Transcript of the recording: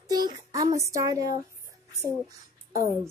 Think I'm gonna start off to a